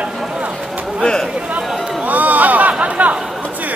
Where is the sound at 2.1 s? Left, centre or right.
Right.